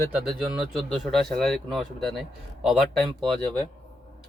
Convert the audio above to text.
তাদের জন্য 1400 টাকা স্যালারি, কোনো অসুবিধা নেই, ওভার টাইম পাওয়া যাবে।